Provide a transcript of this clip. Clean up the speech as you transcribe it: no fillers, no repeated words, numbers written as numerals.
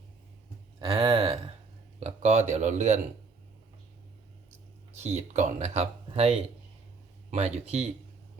แล้วก็เดี๋ยวเราเลื่อน ขีดก่อนนะครับ ให้ มาอยู่ที่